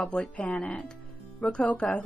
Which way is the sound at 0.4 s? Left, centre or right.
Left.